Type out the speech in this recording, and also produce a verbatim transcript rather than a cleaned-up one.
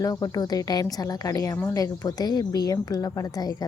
ఒక two three times అలా కడిగాము, లేకపోతే బియ్యం పుల్ల పడతాయి కదా.